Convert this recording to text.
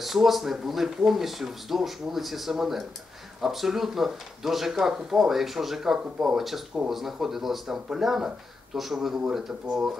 Сосни були повністю вздовж вулиці Симоненка. Абсолютно до ЖК Купава, якщо ЖК Купава частково знаходилась там поляна, то, що ви говорите по